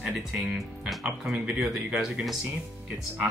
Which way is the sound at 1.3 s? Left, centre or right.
Centre.